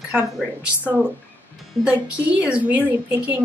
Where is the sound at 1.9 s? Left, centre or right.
Centre.